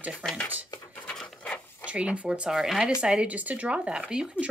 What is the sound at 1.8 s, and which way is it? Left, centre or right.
Speech, right.